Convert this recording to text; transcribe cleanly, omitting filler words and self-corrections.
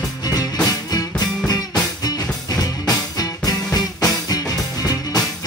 (no speech)